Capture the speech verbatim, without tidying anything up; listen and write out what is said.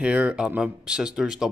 Here at my sister's